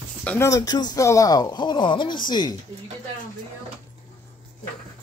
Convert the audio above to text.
Another tooth fell out. Hold on, let me see. Did you get that on video?